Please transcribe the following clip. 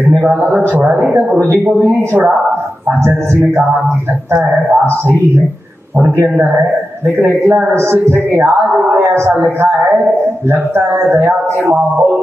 लिखने वालों ने छोड़ा नहीं था, गुरुजी को भी नहीं छोड़ा। आचार्य जी ने कहा कि लगता है बात सही है, उनके अंदर है, लेकिन इतना निश्चित है कि आज इन्होंने ऐसा लिखा है, लगता है दया के माहौल।